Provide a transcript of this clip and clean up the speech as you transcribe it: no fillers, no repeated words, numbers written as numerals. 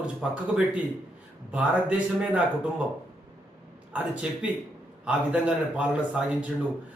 గురించి పక్కకు పెట్టి భారతదేశమే నా కుటుంబం అని చెప్పి ఆ విధంగా నేను పాలన సాగించిండు.